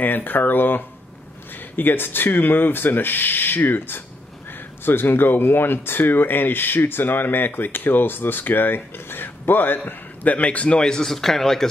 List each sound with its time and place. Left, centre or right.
0.0 s speech: left
10.2 s a man's voice: left; by 11.6 s centre